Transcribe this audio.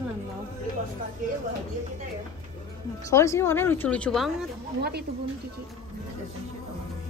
Soalnya sini warnanya lucu-lucu banget. Muat itu bumi Cici.